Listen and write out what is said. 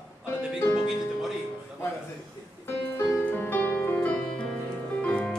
Ahora te pico un poquito y te morís. Bueno, sí.